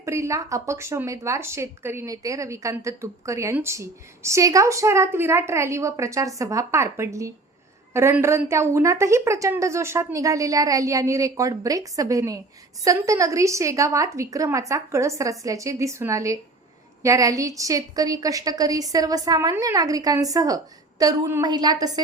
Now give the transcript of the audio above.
एप्रिलला अपक्ष उमेदवार शेतकरी नेते रविकांत तुपकर यांची शेगाव शहरात विराट रॅली व प्रचार सभा पार पडली. रणरणत्या उन्हातही प्रचंड जोशात निघालेल्या रॅली आणि रेकॉर्ड ब्रेक सभेने संतनगरी शेगावात विक्रमाचा कळस रचल्याचे दिसून आले. या रॅलीत शेतकरी, कष्टकरी, सर्वसामान्य नागरिकांसह तरुण, महिला तसेच